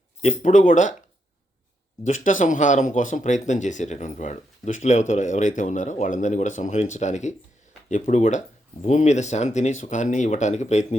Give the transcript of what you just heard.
ఎప్పుడు కూడా దుష్ట సంహారం కోసం ప్రయత్నం చేసేటటువంటి వాడు. దుష్టులు ఎవరైతే ఉన్నారో వాళ్ళందరినీ కూడా సంహరించడానికి ఎప్పుడు కూడా భూమి మీద శాంతిని సుఖాన్ని ఇవ్వటానికి.